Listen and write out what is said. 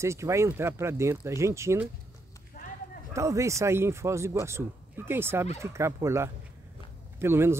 Vocês que vai entrar para dentro da Argentina, talvez sair em Foz do Iguaçu e quem sabe ficar por lá pelo menos.